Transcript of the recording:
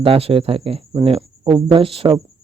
দাস হয়ে থাকে, মানে অভ্যাস সব।